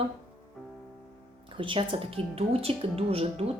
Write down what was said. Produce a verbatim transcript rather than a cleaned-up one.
Хоча це такий дутік, дуже дутий.